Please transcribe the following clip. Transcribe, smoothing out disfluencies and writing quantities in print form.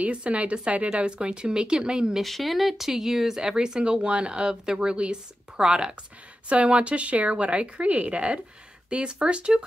And I decided I was going to make it my mission to use every single one of the Relice products. So I want to share what I created. These first two